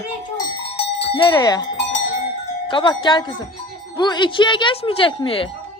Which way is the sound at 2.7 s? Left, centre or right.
Centre.